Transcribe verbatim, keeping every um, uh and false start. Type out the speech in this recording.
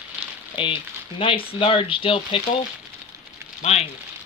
A nice large dill pickle. Mine.